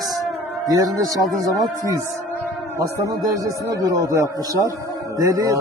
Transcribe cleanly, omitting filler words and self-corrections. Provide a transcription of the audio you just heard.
Diğerinde çaldığın zaman tiz. Hastanın derecesine göre oda yapmışlar. Deli.